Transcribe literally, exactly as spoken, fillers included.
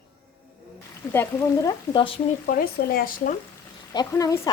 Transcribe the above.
দেখো বন্ধুরা, দশ মিনিট পরে চলে আসলাম। এখন আমি।